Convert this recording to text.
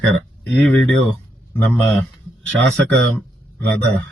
ಈ ವಿಡಿಯೋ ನಮ್ಮ ಶಾಸಕರಾದ.